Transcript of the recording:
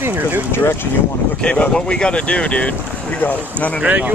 Because of the direction you want to. Okay, but what we got to do, dude. We got it. No, no, no. Greg, you.